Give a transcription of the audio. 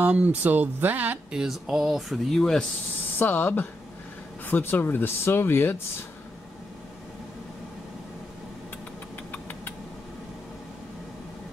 So that is all for the U.S. sub. Flips over to the Soviets.